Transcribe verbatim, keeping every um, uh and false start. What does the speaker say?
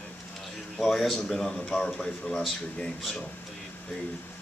Uh, Well, he hasn't been on the power play for the last three games, so Right, but he, he.